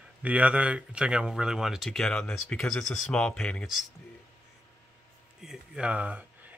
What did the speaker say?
The other thing I really wanted to get on this, because it's a small painting, it's